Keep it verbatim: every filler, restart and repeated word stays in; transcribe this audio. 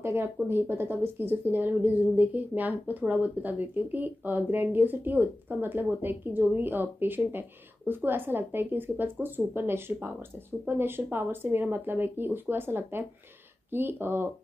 अगर आपको नहीं पता तो आप स्किज़ोफ्रेनिया वाला वीडियो ज़रूर देखें। मैं आपको थोड़ा बहुत बता देती हूँ कि ग्रैंडियोसिटी का मतलब होता है कि जो भी पेशेंट है उसको ऐसा लगता है कि उसके पास कुछ super natural powers है। Super natural power से मेरा मतलब है कि उसको ऐसा लगता है कि।